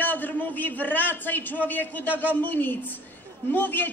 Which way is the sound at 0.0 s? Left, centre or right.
Left.